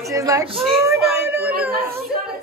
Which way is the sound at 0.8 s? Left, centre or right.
Centre.